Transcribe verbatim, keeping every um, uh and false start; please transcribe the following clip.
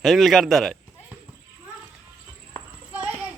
হেমিল কার দ্বারায়।